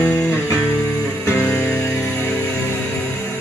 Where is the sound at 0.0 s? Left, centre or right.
Centre.